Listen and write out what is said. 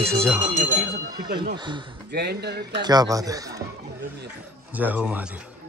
जय हो, क्या बात है, जय हो महादेव।